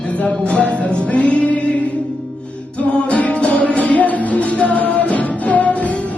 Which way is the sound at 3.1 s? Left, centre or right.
Left.